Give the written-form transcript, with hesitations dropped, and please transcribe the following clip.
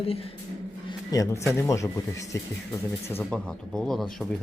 Ні, ну це не може бути стільки, розумієте, це забагато, бо воно, щоб.